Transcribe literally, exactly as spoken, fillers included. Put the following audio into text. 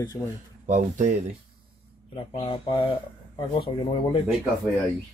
Leche, maestro. Para ustedes. Era para pa, pa cosa, yo no bebo leche. Ve café ahí.